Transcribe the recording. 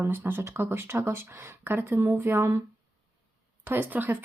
Na rzecz kogoś, czegoś. Karty mówią, to jest trochę w